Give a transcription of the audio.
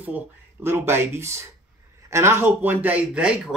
Little babies. And I hope one day they grow.